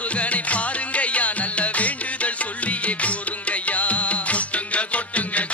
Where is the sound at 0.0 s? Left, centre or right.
Left.